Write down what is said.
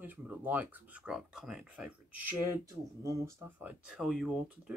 Please remember to like, subscribe, comment, favorite, share, do all the normal stuff I tell you all to do.